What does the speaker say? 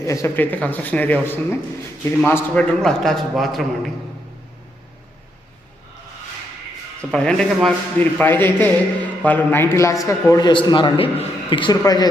SFT అయితే construction area వస్తుంది. ఇది మాస్టర్ బెడ్రూమ్లో అటాచ్డ్ బాత్రూమ్ అండి. సో ప్రజెంట్ అయితే దీని ప్రైజ్ అయితే వాళ్ళు 90 ల్యాక్స్గా కోట్ చేస్తున్నారండి. Fixed price.